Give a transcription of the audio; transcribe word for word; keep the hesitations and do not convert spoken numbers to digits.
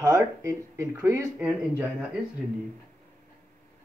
Heart is increased and angina is relieved.